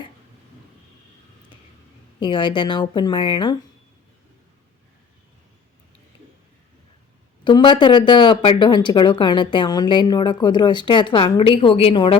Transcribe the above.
ಈಗ ಇದನ್ನು ಓಪನ್ ಮಾಡೋಣ. ತುಂಬ ಥರದ ಪಡ್ಡು ಹಂಚುಗಳು ಕಾಣುತ್ತೆ. ಆನ್ಲೈನ್ ನೋಡೋಕೆ ಹೋದರೂ ಅಷ್ಟೇ, ಅಥವಾ ಅಂಗಡಿಗೆ ಹೋಗಿ ನೋಡೋಕೆ.